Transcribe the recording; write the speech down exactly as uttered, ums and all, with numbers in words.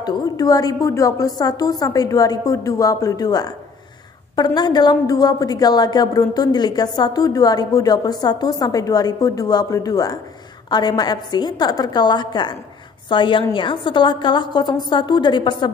dua ribu dua puluh satu sampai dua ribu dua puluh dua. Pernah dalam dua puluh tiga laga beruntun di Liga satu dua ribu dua puluh satu sampai dua ribu dua puluh dua, Arema F C tak terkalahkan. Sayangnya setelah kalah kosong satu dari Persebaya.